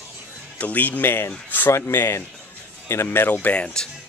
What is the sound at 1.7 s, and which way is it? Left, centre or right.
Speech, left.